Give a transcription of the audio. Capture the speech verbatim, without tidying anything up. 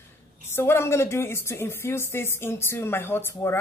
So what I'm gonna do is to infuse this into my hot water.